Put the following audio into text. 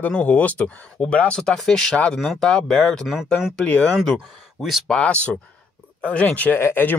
No rosto. O braço tá fechado, não tá aberto, não tá ampliando o espaço. Gente, é demais.